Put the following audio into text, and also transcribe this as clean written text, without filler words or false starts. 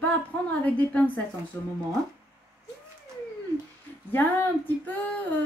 Pas à prendre avec des pincettes en ce moment. Hein. Il y a un petit peu.